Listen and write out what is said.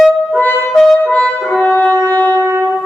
(no speech)